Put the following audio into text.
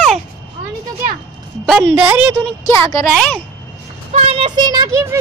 और नहीं तो क्या। बंदर, ये तूने क्या करा है? वानर सेना की।